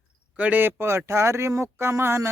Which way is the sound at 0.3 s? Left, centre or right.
Right.